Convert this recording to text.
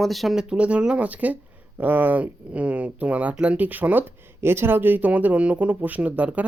তোমাদের সামনে তুলে ধরলাম আজকে তোমার আটলান্টিক সনদ। এছাড়াও যদি তোমাদের অন্য কোনো প্রশ্নের দরকার।